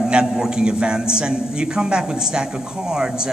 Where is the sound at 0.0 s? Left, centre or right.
Centre.